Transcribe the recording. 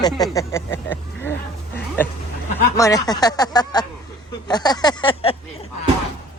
เมื่อนี้